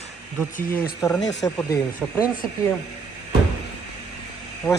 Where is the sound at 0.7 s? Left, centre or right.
Centre.